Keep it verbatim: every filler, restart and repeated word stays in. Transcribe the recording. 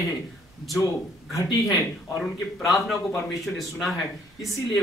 हैं जो घटी हैं और उनकी प्रार्थना को परमेश्वर ने सुना है, इसीलिए।